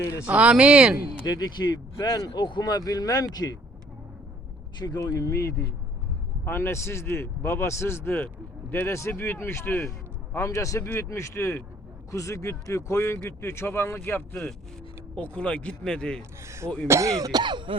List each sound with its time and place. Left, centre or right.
0.3 s speech: centre
1.2 s speech: left
5.0 s speech: left
6.4 s speech: left
15.1 s speech: centre
16.4 s speech: right
16.6 s speech: centre
16.9 s speech: right
17.3 s throat clearing: right